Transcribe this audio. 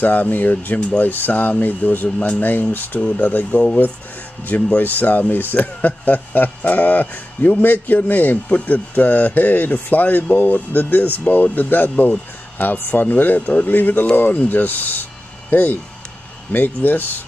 Sami or Jimboy Sami. Those are my names too that I go with. Jimboy Sami. You make your name. Put it, hey, the fly boat, the this boat, the that boat. Have fun with it or leave it alone. Just, hey, make this.